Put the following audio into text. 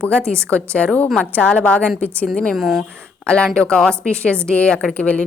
తీసుకొచ్చారు. మాకు చాలా బాగా అనిపించింది. మేము అలాంటి ఒక ఆస్పీషియస్ డే అక్కడికి వెళ్ళి.